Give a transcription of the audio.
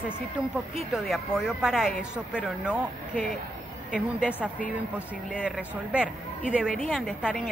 Necesito un poquito de apoyo para eso, pero no que es un desafío imposible de resolver y deberían de estar en